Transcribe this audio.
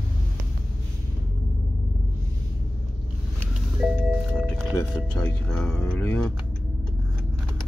Had the cliff had taken out earlier.